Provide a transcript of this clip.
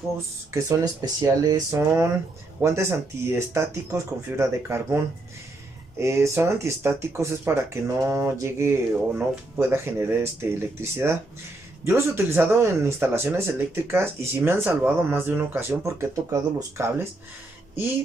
Que son especiales, son guantes antiestáticos con fibra de carbón. Son antiestáticos, es para que no llegue o no pueda generar electricidad. Yo los he utilizado en instalaciones eléctricas y sí me han salvado más de una ocasión porque he tocado los cables y